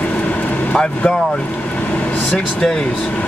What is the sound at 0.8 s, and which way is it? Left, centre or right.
Speech, centre.